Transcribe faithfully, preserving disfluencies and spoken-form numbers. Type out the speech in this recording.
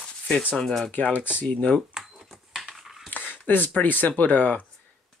Fits on the Galaxy Note. This is pretty simple to